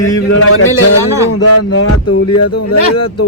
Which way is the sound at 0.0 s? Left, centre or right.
Left.